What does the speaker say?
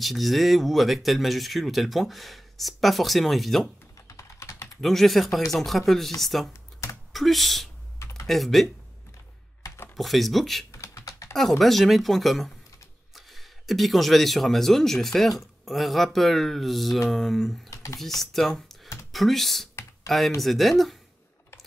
Utilisé ou avec telle majuscule ou tel point. C'est pas forcément évident. Donc je vais faire par exemple Rapples Vista plus FB pour Facebook, @gmail.com. Et puis quand je vais aller sur Amazon, je vais faire Rapples Vista plus AMZN.